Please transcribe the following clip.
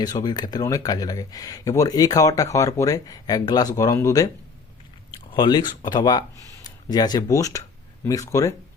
এসবের ক্ষেত্রে অনেক কাজে লাগে। এরপর এই খাবারটা খাওয়ার পরে এক গ্লাস গরম দুধে হরলিক্স অথবা যে আছে বুস্ট মিক্স করে।